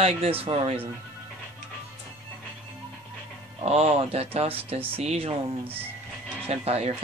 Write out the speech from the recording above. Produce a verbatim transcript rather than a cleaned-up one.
Like this for a reason. Oh, that does decisions. Senpai, your.